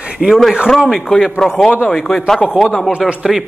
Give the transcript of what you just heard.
I onaj hromi koji je prohodao i koji je tako hodao možda još 3,